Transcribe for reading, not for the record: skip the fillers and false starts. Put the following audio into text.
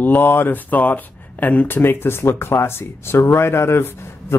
Lot of thought and to make this look classy. So right out of the